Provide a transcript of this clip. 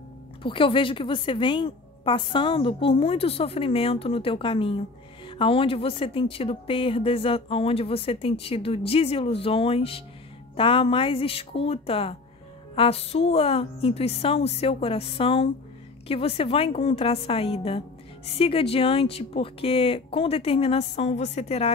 Porque eu vejo que você vem passando por muito sofrimento no teu caminho, aonde você tem tido perdas, aonde você tem tido desilusões, tá? Mas escuta a sua intuição, o seu coração, que você vai encontrar saída. Siga adiante, porque com determinação você terá.